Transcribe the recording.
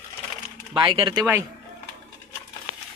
Bye करते bye.